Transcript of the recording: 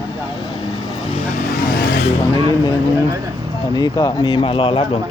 ดูตรงนี้นิดนึงตอนนี้ก็มีมารอรับหลวง